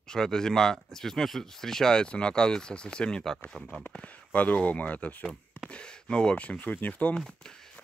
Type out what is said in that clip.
Что эта зима с весной встречается, но оказывается, совсем не так, а там по-другому это все. Ну, в общем, суть не в том.